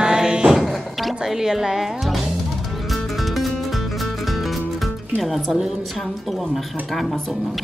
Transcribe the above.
ตั้งใจเรียนแล้ว เดี๋ยวเราจะเริ่มชั่งตวงนะคะ การผสมน้ำ